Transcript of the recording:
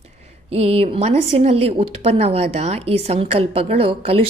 ಈ ಮನಸ್ಸಿನಲ್ಲಿ ಉತ್ಪನ್ನವಾದ ಈ ಸಂಕಲ್ಪಗಳು.